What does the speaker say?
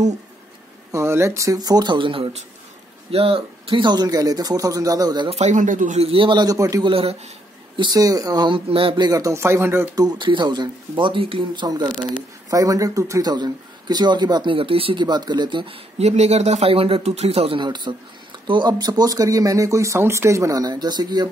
to let's say 4000 hertz या 3000 कह लेते हैं, 4000 ज़्यादा हो जाएगा, 500 टू 3, ये वाला जो पर्टिकुलर है इससे मैं प्ले करता हूँ 500 टू 3000, बहुत ही क्लीन साउंड करता है ये 500 टू 3000। किसी और की बात नहीं करते, इसी की बात कर लेते हैं। ये प्ले करता है 500 टू 3000 हर्ट्ज तक। तो अब सपोज करिए मैंने कोई साउंड स्टेज बनाना है, जैसे कि अब।